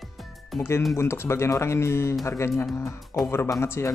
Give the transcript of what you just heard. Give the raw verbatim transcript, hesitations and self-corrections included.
Mungkin untuk sebagian orang ini harganya over banget sih ya.